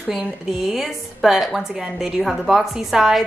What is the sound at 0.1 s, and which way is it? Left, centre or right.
A woman's voice, centre.